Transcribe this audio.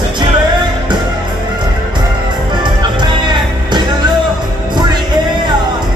Jimmy, a man in a love pretty air.